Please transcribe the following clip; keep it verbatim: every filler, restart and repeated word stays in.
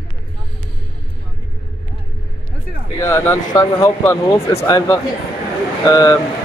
Ja, Nanchang Hauptbahnhof ist einfach ähm,